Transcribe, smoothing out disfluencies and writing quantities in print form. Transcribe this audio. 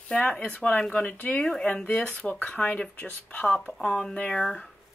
That is what I'm going to do, and this will kind of just pop on there.